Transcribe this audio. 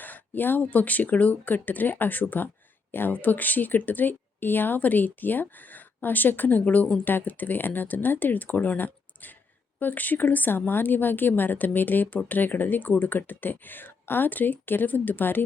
ಯಾವ ಪಕ್ಷಿಗಳು ಕಟ್ಟಿದ್ರೆ ಅಶುಭ, ಯಾವ ಪಕ್ಷಿ ಕಟ್ಟಿದ್ರೆ ಯಾವ ರೀತಿಯ ಶಕುನಗಳು ಉಂಟಾಗುತ್ತವೆ ಅನ್ನೋದನ್ನು ತಿಳಿದುಕೊಳ್ಳೋಣ. ಪಕ್ಷಿಗಳು ಸಾಮಾನ್ಯವಾಗಿ ಮರದ ಮೇಲೆ ಪೊಟ್ರೆಗಳಲ್ಲಿ ಗೂಡು ಕಟ್ಟುತ್ತೆ. ಆದರೆ ಕೆಲವೊಂದು ಬಾರಿ.